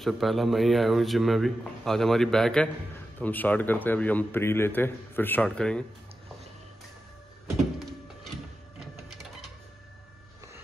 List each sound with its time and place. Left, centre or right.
0.0 s a man's voice: centre
8.7 s printer: centre